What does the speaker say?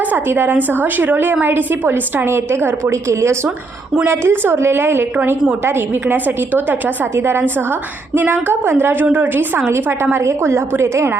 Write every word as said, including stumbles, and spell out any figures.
साथीदारांसह Shiroli MIDC police Thane येथे घरफोडी केली असून गुन्ह्यातील चोरलेल्या इलेक्ट्रॉनिक मोटारी विकण्यासाठी तो त्याच्या साथीदारांसह दिनांक पंधरा जून रोजी सांगली फाटामार्गे कोल्हापूर येथे येणार.